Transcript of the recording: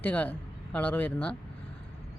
Colour വരുന്ന.